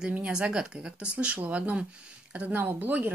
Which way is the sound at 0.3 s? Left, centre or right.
Centre.